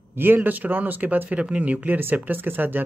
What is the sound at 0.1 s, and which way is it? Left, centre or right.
Speech, right.